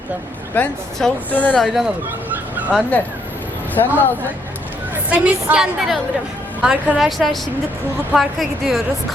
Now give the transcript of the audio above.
Ben tavuk döner ayran alırım. Anne sen ne alacaksın? Ben İskender alırım. Arkadaşlar şimdi Kuğulu Park'a gidiyoruz.